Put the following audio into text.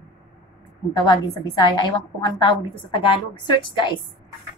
Kung tawagin sa Bisaya. Ewan ko kung anong tawag dito sa Tagalog. Search, guys.